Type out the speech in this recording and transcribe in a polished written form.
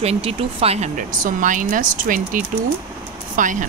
22,500. So minus 22,500.